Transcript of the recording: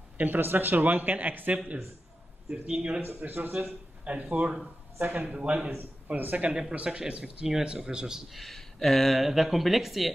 Infrastructure 1 can accept is 13 units of resources, and for second one is for the second infrastructure is 15 units of resources. The complexity.